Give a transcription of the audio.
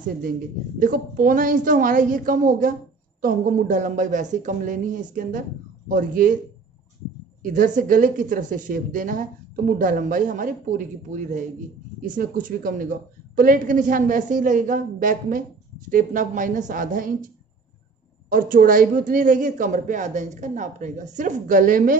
से देंगे। देखो 0.75 इंच तो हमारा ये कम हो गया, तो हमको मुड्ढा लंबाई वैसे ही कम लेनी है इसके अंदर, और ये इधर से गले की तरफ से शेप देना है, तो मुड्ढा लंबाई हमारी पूरी की पूरी रहेगी, इसमें कुछ भी कम नहीं होगा। प्लेट के निशान वैसे ही लगेगा बैक में, स्टेप नाप माइनस आधा इंच, और चौड़ाई भी उतनी रहेगी, कमर पे आधा इंच का नाप रहेगा। सिर्फ गले में।